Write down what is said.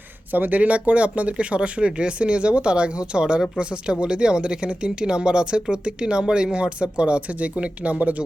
So আমি দেরি না করে আপনাদেরকে সরাসরি ড্রেসে নিয়ে যাব। তার আগে হচ্ছে অর্ডারের প্রসেসটা বলে দিই। আমাদের এখানে তিনটি নাম্বার আছে, প্রত্যেকটি নাম্বার ইমো হোয়াটসঅ্যাপ করা আছে, যে কোনো একটি নাম্বারে।